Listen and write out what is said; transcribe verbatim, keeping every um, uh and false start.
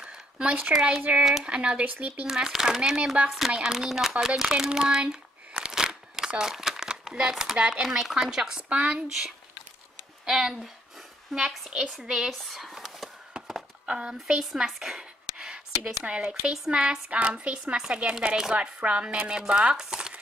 Moisturizer, another sleeping mask from Memebox, my amino collagen one. So that's that, and my konjac sponge. And next is this um, face mask. So you guys know I like face mask. Um, face mask again that I got from Memebox.